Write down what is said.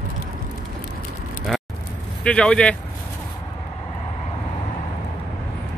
ジョーちゃんおいで。